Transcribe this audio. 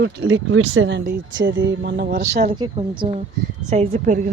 లిక్విడ్సేనండి ఇచ్చేది. మొన్న వర్షాలకి కొంచెం సైజు పెరిగిన.